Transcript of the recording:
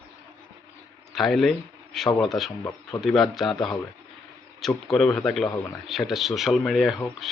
তাইলেই সফলতা সম্ভব। প্রতিবাদ জানাতে হবে, চুপ করে বসে থাকলে হবে না। সেটা সোশ্যাল মিডিয়ায় হোক।